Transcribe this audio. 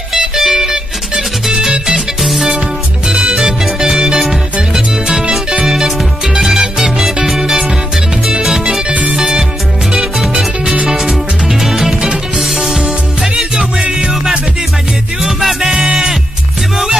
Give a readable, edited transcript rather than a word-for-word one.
Eriso mweri umame timanyeti umame.